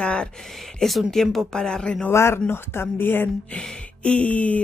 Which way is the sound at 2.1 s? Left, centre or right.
Left.